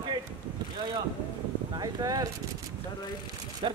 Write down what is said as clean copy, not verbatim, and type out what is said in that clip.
Yo yo. Nice sir. Sir right. Sir.